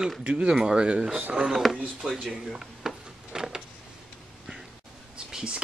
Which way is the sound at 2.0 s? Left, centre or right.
Centre.